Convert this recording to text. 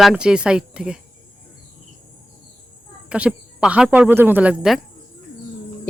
লাগছে এই সাইড থেকে, কারণ সে পাহাড় পর্বতের মতো লাগছে দেখ।